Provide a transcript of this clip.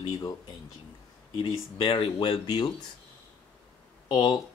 Little engine. It is very well built. All